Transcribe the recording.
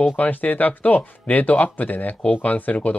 交換していただくと、レートアップでね、交換すること。